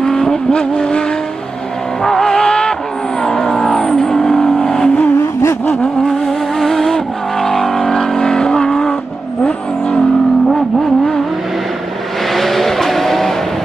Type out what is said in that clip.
(no speech)